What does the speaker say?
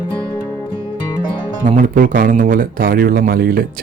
നമ്മളിപ്പോൾ കാണുന്ന പോലെ താഴെയുള്ള മലയിലെ